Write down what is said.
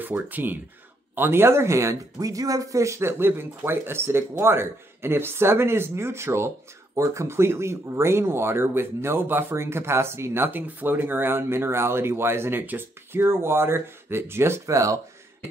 14. On the other hand, we do have fish that live in quite acidic water, and if 7 is neutral or completely rainwater with no buffering capacity, nothing floating around minerality-wise in it, just pure water that just fell,